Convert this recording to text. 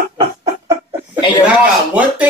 And I got one thing.